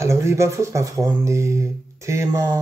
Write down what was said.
Hallo liebe Fußballfreunde, Thema.